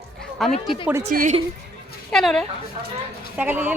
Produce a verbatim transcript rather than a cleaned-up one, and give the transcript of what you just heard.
আমি টিপ পড়েছি। কেন রে? দেখালে।